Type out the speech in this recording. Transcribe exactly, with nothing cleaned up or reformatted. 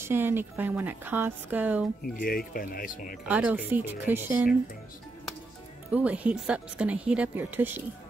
You can find one at Costco. Yeah, you can buy a nice one at Costco. Auto seat cushion. Ooh, it heats up. It's gonna heat up your tushy.